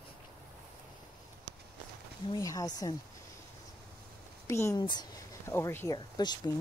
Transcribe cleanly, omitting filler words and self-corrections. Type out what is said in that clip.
And we have some beans over here, bush beans.